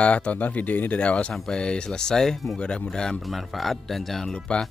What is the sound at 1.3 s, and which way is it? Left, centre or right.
Speech, centre.